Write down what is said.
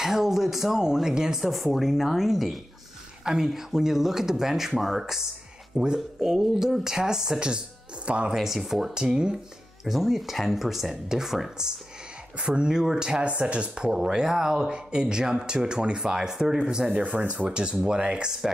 Held its own against a 4090. I mean, when you look at the benchmarks with older tests such as Final Fantasy XIV, there's only a 10% difference. For newer tests such as Port Royale, it jumped to a 25-30% difference, which is what I expect.